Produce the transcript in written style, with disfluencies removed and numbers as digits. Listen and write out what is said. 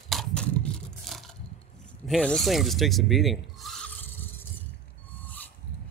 Man, this thing just takes a beating.